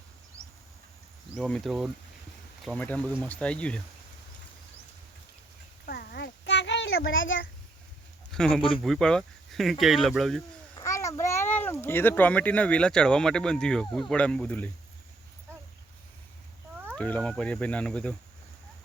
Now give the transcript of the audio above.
જો મિત્રો, ટોમેટાનું બધું મસ્ત આવી ગયું છે. કાકા, લબડા જો. બધું ભૂઈ પાડવા કે લબડાવજો. આ લબડા. એ તો ટોમેટીના વેલા ચડવા માટે બંધી હોય, ભૂઈ પડે એમ બધું લઈ. તો એલામાં પરિયાભાઈ નાનું બધું.